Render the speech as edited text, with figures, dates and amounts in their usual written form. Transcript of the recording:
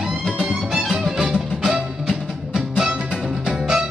(no speech)